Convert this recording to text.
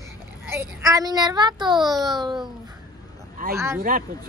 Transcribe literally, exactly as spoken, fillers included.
Am enervat-o. Ai jurat-o.